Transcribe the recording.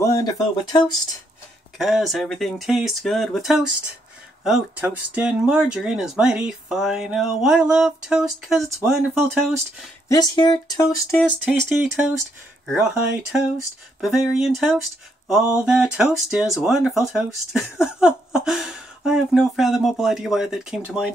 Wonderful with toast, 'cause everything tastes good with toast. Oh, toast and margarine is mighty fine. Oh, I love toast 'cause it's wonderful toast. This here toast is tasty toast, rawhide toast, Bavarian toast. All that toast is wonderful toast. I have no fathomable idea why that came to mind.